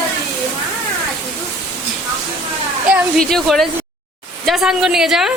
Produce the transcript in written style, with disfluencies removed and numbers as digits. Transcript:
আমি ভিডিও করেছি, যা স্নান করে নিয়ে যা।